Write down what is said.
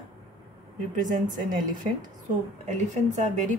Represents an elephant. So elephants are very